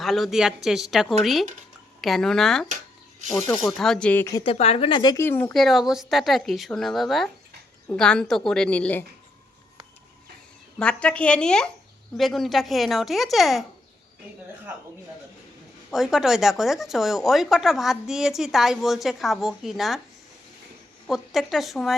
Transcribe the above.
ভালো দেওয়ার চেষ্টা করি, কেননা ও তো কোথাও যেয়ে খেতে পারবে না। দেখি মুখের অবস্থাটা কি সোনা বাবা, গান তো করে নিলে। ভাতটা খেয়ে নিয়ে বেগুনিটা খেয়ে নাও, ঠিক আছে? ওই কটা, ওই দেখো, দেখেছো, ওই কটা ভাত দিয়েছি, তাই বলছে খাবো কি না। প্রত্যেকটা সময়।